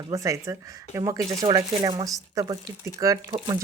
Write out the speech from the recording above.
बसायचं. हे मकीच्या शेवडा केल्या मस्तपैकी तिखट म्हणजे.